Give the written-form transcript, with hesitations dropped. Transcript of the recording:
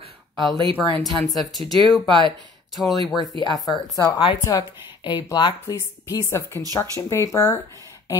labor intensive to do, but totally worth the effort. So I took a black piece of construction paper.